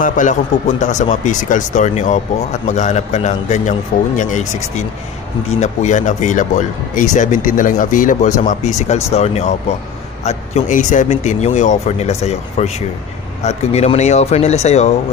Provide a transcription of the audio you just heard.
Nga pala, kung pupunta ka sa mga physical store ni Oppo at maghanap ka ng ganyang phone, yung A16, hindi na po yan available. A17 na lang available sa mga physical store ni Oppo. At yung A17 yung i-offer nila sa'yo, for sure. At kung yun naman ang i-offer nila sa'yo,